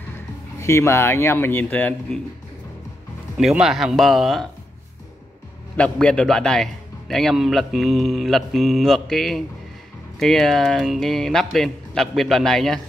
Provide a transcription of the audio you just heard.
Khi mà anh em mình nhìn thấy, nếu mà hàng bờ, đặc biệt ở đoạn này, để anh em lật ngược cái nắp lên, đặc biệt đoạn này nhá.